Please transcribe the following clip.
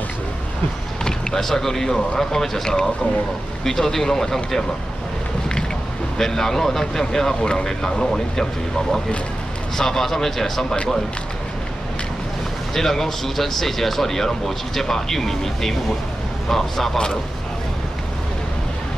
来，帅哥你好，啊，看欲食啥？我讲我，规桌顶拢会当点啊，连人拢会当点，遐较无人，连人拢予恁点一下嘛无要紧。300啥物食300块。这人讲俗称细只的煞伫遐拢无钱，这把幼绵绵甜不不，啊，300两。